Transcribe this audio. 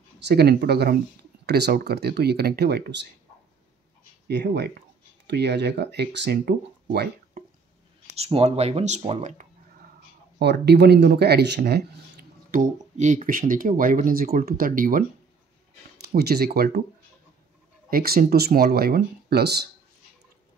Second input अगर हम trace out करते हैं तो ये कनेक्ट है y2 से, ये है y2, तो ये आ जाएगा x into y2, small y1 small y2, और d1 इन दोनों का एडिशन है। तो ये इक्वेशन देखिए, y1 is equal to the d1 which is equal to x into small y1 plus।